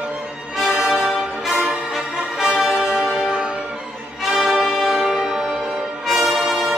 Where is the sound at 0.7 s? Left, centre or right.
Centre.